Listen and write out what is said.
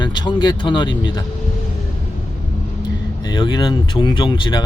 청계터널입니다. 여기는 종종 지나가.